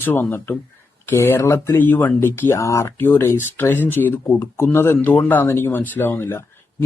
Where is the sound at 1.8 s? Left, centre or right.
Left.